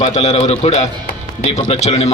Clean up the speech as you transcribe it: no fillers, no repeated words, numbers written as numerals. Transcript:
ಪಾತಲರವರು ಕೂಡ ದೀಪ ಪ್ರಜ್ವಲನೆ.